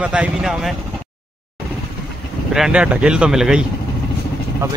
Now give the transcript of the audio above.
बताई भी ना हमें। फ्रेंड यार ढकेल तो मिल गई। अब।